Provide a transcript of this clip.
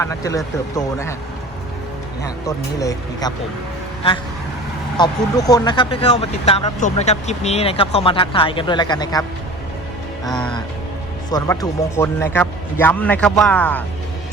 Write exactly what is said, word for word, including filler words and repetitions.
นั้นเจริญเติบโตนะฮะ นี่ฮะต้นนี้เลยนะครับผมอ่ะ ขอบคุณทุกคนนะครับที่เข้ามาติดตามรับชมนะครับคลิปนี้นะครับเข้ามาทักทายกันด้วยแล้วกันนะครับ อ่า ส่วนวัตถุมงคลนะครับ ย้ำนะครับว่า